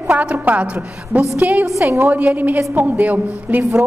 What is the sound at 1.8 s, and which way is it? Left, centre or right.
Speech, right.